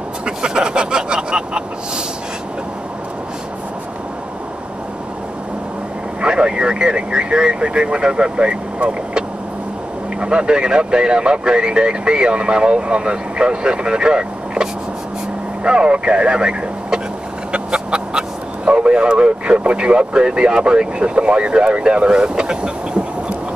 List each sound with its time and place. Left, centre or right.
0.2 s vehicle: centre
6.2 s speech: centre
10.2 s speech: centre
17.5 s chicken: centre
18.7 s speech: right